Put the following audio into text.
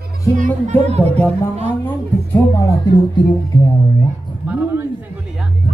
Sing mendem pada manganan bejo malah turung-turung gelak.